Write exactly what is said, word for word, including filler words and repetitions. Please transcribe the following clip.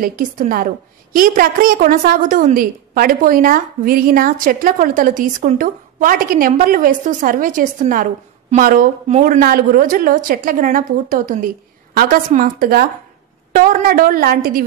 లెక్కిస్తున్నారు. ఈ ప్రక్రియ కొనసాగుతూ ఉంది. పడిపోయినా విరిగిన చెట్ల కొలతలు తీసుకుంటూ వాటికి నెంబర్లు వేస్తూ సర్వే చేస్తున్నారు. మరో మూడు నాలుగు రోజుల్లో చెట్ల గణన పూర్తవుతుంది. అకస్మాత్తుగా టోర్నడో లాంటిది.